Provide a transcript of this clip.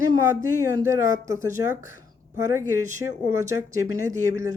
Maddi yönde rahatlatacak para girişi olacak cebine diyebilirim.